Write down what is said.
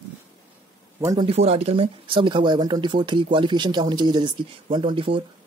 124 article में सब लिखा हुआ है। 124(3) क्वालिफिकेशन क्या होनी चाहिए जजेस की, 124।